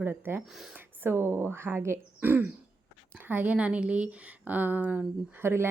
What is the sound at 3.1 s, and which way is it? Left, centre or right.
A woman's voice, right.